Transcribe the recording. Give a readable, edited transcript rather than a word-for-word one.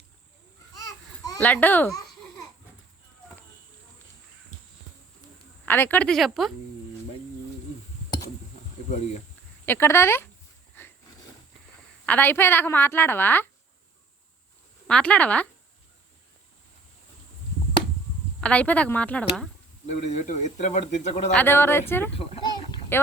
లడ్డు, అది ఎక్కడిది చెప్పు. ఇప్పుడు అడిగా. ఎక్కడిది అది? అది అయిపోయేదాకా మాట్లాడవా? మాట్లాడవా? అది అయిపోయేదాకా మాట్లాడవా? ఇప్పుడు ఇది పెట్టు, ఎత్తున పడి దించకూడదు. అది ఎవరు తెచ్చారు?